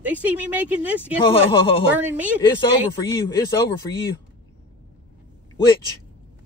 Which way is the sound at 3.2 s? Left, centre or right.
Centre.